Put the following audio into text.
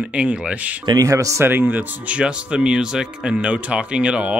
English. Then you have a setting that's just the music and no talking at all.